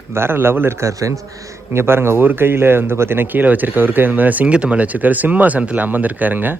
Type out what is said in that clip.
வேறு லெவல் இருக்கார் ஃப்ரெண்ட்ஸ். இங்கே பாருங்கள், ஒரு கையில் வந்து பார்த்தீங்கன்னா கீழே வச்சிருக்காரு, ஒரு கை வந்து சிங்கத்து மேலே வச்சிருக்காரு, சிம்மாசனத்தில் அமர்ந்திருக்காருங்க.